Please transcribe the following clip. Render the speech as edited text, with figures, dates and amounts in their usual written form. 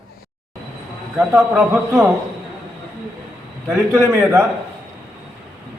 గత ప్రభుత్వం దళితుల మీద.